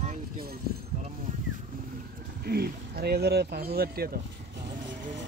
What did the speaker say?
2500 5000 টিয়া তো।